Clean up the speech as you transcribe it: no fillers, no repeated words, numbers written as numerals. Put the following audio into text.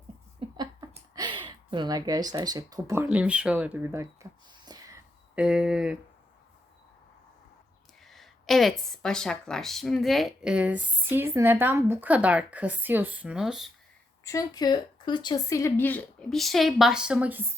Durun arkadaşlar, şey toparlayayım şuraları bir dakika. Evet Başaklar, şimdi siz neden bu kadar kasıyorsunuz? Çünkü kılıçasıyla bir şey başlamak istiyorsunuz.